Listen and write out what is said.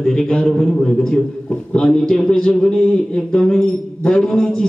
धेरै गाह्रो पनि भएको थियो। अनि टेम्परेचर पनि एकदमै बढी नै।